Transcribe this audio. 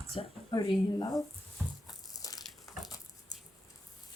Це оригінал.